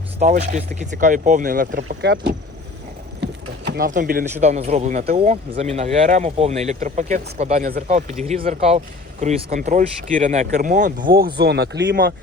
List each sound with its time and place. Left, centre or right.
0.2 s speech: right
3.7 s speech: right